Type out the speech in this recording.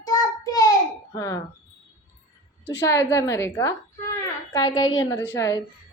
हां, तू शाळेत जाणार आहे का? काय काय घेणार आहे शाळेत?